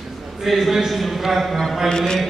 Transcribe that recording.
Це і зменшення витрат на пальне.